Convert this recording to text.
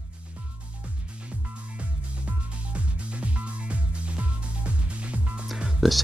The